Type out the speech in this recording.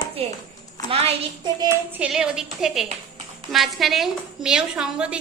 মা এদিক থেকে, ছেলে ওদিক থেকে, মাঝখানে মেয়েও সঙ্গ।